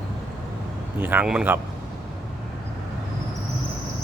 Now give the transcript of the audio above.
นี่หางมันครับ